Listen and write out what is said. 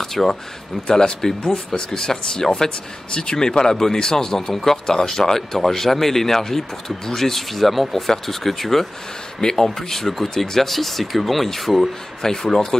Tu vois. Donc t'as l'aspect bouffe parce que certes, si tu mets pas la bonne essence dans ton corps, t'auras jamais l'énergie pour te bouger suffisamment pour faire tout ce que tu veux. Mais en plus, le côté exercice, c'est que bon, il faut l'entretenir.